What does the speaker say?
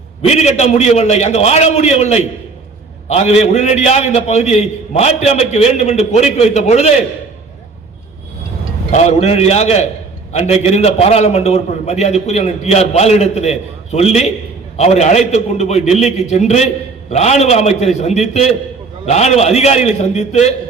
வீடு கட்ட முடியவில்லை, அங்கு வாழ முடியவில்லை. ஆகவே உடனடியாக இந்த பகுதியை மாற்றி அமைக்க வேண்டும் என்று கோரிக்கை வைத்த பொழுது அவர் உடனடியாக அன்றைக்கு இருந்த பாராளுமன்ற உறுப்பினர் மரியாதைக்குரிய TR பாலுவிடத்திலே சொல்லி அவரை அழைத்துக் கொண்டு போய் டெல்லிக்கு சென்று ராணுவ அமைச்சரை சந்தித்து, ராணுவ அதிகாரிகளை சந்தித்து.